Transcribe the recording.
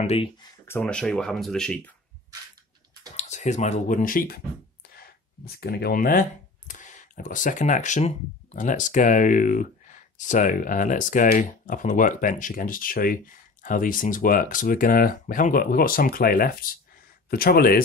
Handy because I want to show you what happens with the sheep. So here's my little wooden sheep. It's going to go on there. I've got a second action, and let's go. So let's go up on the workbench again just to show you how these things work. So we've got some clay left. The trouble is,